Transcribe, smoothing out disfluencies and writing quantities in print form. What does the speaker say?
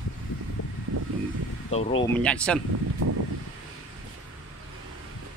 ទៅរោមញ៉ាច់សិន។